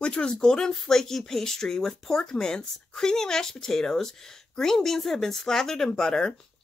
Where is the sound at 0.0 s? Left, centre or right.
Centre.